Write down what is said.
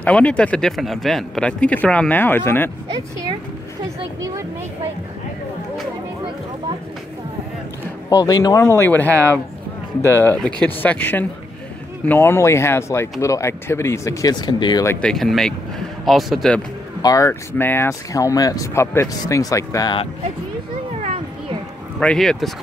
I wonder if that's a different event, but I think it's around now, isn't it? It's here, because like we would make like robots and stuff. Well, they normally would have the kids section normally has like little activities the kids can do. Like they can make all sorts of arts, masks, helmets, puppets, things like that. It's usually around here. Right here at this